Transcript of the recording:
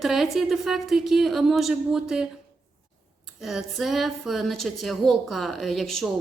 Третій дефект, який може бути, це, значить, голка, якщо